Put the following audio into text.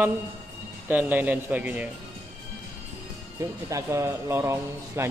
Dan lain-lain sebagainya. Yuk kita ke lorong selanjutnya.